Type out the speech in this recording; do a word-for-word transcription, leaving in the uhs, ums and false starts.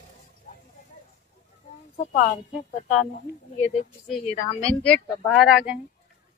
कौन सा पार्क है पता नहीं। ये देख लीजिए, ये रहा मेन गेट, तो बाहर आ गए हैं।